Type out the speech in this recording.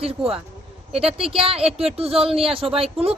কুয়া, এটা থেকে একটু একটু জল নিয়ে সবাই কোনো।